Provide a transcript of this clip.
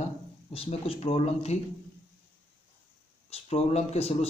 उसमें कुछ प्रॉब्लम थी, उस प्रॉब्लम के सोल्यूशन।